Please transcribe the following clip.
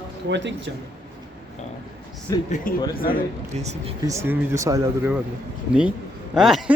Tuvalete gideceğim. Tuvalet nerede? PC'nin videosu hala duruyor bende. Neyi? Ha?